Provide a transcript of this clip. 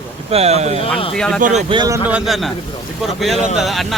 இப்போ ஒரு புயல் ஒன்று வந்தானே, இப்போ ஒரு புயல் வந்தது அண்ணா.